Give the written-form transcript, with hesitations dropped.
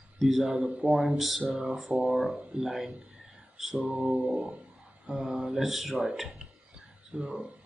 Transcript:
These are the points for line. So let's draw it. So.